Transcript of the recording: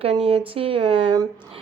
নিয়েছি।